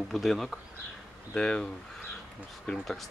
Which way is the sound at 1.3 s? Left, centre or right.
Centre.